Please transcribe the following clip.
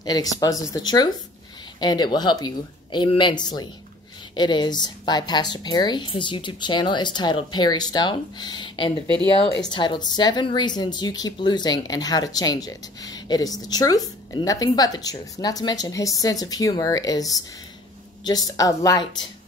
It exposes the truth, and it will help you immensely. It is by Pastor Perry. His YouTube channel is titled Perry Stone, and the video is titled 7 Reasons You Keep Losing and How to Change It. It is the truth and nothing but the truth. Not to mention his sense of humor is just a light.